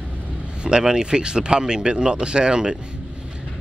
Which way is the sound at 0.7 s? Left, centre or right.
Right.